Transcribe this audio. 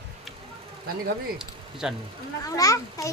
চাটনি খাবি? কি চাটনি? আমরা।